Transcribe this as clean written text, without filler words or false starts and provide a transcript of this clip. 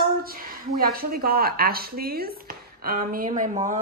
We actually got Ashley's. Me and my mom.